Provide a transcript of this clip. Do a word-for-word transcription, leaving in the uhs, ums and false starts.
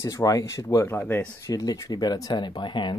This is right, it should work like this. You'd literally be able to turn it by hand.